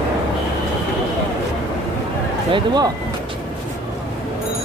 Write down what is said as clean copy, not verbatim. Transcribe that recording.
Hoi dibo.